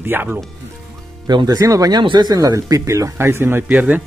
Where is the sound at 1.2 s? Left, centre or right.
Right.